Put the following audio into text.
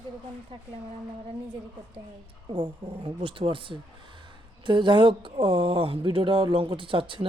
এরকম থাকলে আমার রান্না বান্না নিজেরই করতে হয়। ও, বুঝতে পারছি। তো যাই হোক, ভিডিওটা লং করতে চাচ্ছি না।